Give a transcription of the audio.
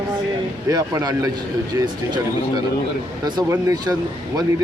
हे आपण आणलं जीएसटीच्या निमित्तानं. तसं one nation one.